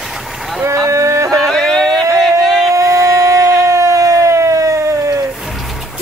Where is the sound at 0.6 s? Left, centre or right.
Right.